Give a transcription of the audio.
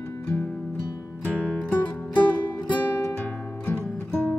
(no speech)